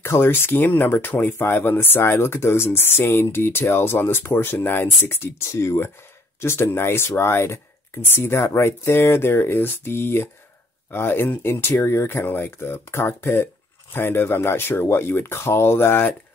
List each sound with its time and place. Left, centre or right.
0.0 s speech: left